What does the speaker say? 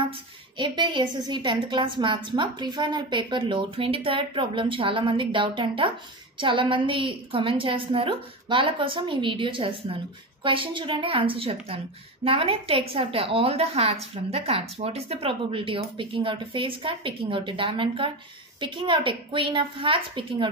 Maths APSSC 10th class maths మా pre final పేపర్లో 23rd problem చాలామందికి డౌట్ అంట, చాలామంది కామెంట్ చేస్తున్నారు, వాళ్ళ కోసం ఈ వీడియో చేస్తున్నాను. క్వశ్చన్ చూడండి, ఆన్సర్ చెప్తాను. Navaneeth takes out all the hearts from the cards. What is the probability of picking out a face card, picking out a diamond card, picking out a queen of hearts, picking out